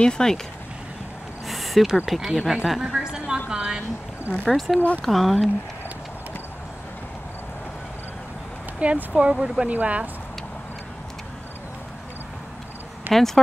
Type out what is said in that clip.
He's like super picky about And you guys can that. reverse and walk on. Reverse and walk on. Hands forward when you ask. Hands forward.